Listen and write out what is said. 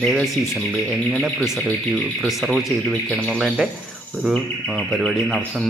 സീസണിൽ എങ്ങനെ പ്രിസർവ് ചെയ്ത് വെക്കണം എന്നുള്ളതിന്റെ ഒരു പരിപാടി.